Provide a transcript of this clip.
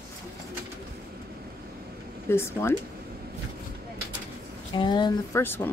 This one. And the first one.